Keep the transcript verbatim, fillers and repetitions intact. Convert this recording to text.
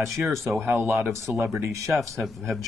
Year or so how a lot of celebrity chefs have, have.